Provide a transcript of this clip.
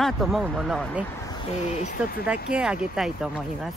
と思うものをね、一つだけあげたいと思います。